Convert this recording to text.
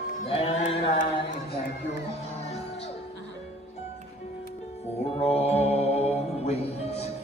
That I have your heart for always.